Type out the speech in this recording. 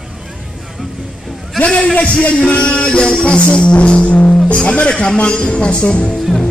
Yɛn a yɛahyia nyinaa yɛn nkwa so, Amerika man nkwa so.